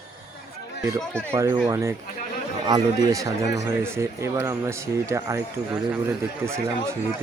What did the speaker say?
এর ওপারেও অনেক আলো দিয়ে সাজানো হয়েছে। এবার আমরা সিঁড়িটা আরেকটু ঘুরে ঘুরে দেখতেছিলাম। সিঁড়িতে।